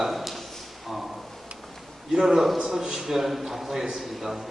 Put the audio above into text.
일어서 주시면 감사하겠습니다.